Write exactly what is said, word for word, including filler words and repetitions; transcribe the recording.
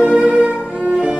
(no speech)